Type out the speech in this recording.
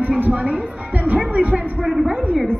1920s, then carefully transported right here to